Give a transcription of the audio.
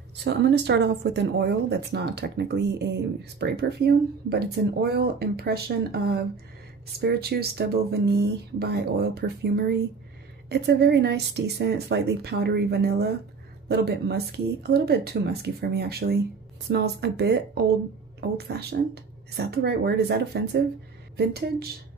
So I'm going to start off with an oil that's not technically a spray perfume, but it's an oil impression of Spiritueuse Double Vanille by Oil Perfumery. It's a very nice, decent, slightly powdery vanilla, a little bit musky, a little bit too musky for me actually. It smells a bit old-fashioned. Is that the right word? Is that offensive? Vintage?